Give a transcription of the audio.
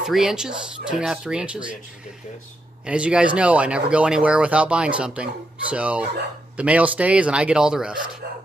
3 inches? 2.5, 3 inches? 3 inches, a good guess. And as you guys know, I never go anywhere without buying something. So the mail stays and I get all the rest.